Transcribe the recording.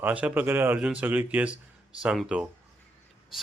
अशा प्रकारे अर्जुन सगळी केस सांगतो.